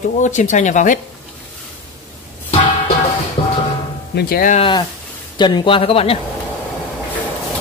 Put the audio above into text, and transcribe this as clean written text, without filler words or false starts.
Chỗ ớt xiêm xanh này vào hết. Mình sẽ trần qua thôi các bạn nhé.